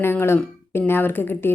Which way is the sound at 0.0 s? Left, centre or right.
Left.